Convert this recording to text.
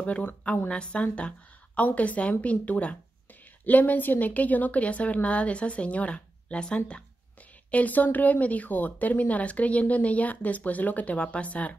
Ver a una santa, aunque sea en pintura. Le mencioné que yo no quería saber nada de esa señora, la santa. Él sonrió y me dijo: terminarás creyendo en ella después de lo que te va a pasar.